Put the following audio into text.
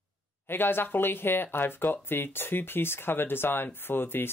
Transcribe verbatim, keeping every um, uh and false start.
Hey guys, Apple Lee here. I've got the two-piece cover design for the